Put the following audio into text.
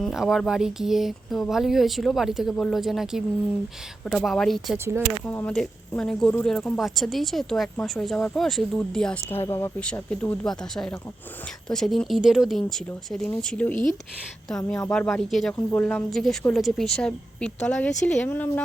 আবার বাড়ি গিয়ে তো ভালোই হয়েছিল। বাড়ি থেকে বললো যে নাকি ওটা বাবারই ইচ্ছা ছিল এরকম, আমাদের মানে গরুর এরকম বাচ্চা দিয়েছে, তো এক মাস হয়ে যাওয়ার পর সেই দুধ দিয়ে আসতে হয় বাবা পীর সাহেবকে, দুধ বাতাসা এরকম। তো সেদিন ঈদেরও দিন ছিল, সেদিনও ছিল ঈদ। তো আমি আবার বাড়ি গিয়ে যখন বললাম, জিজ্ঞেস করলো যে পীর সাহেব পীরতলা গেছিলি? আমি বললাম না।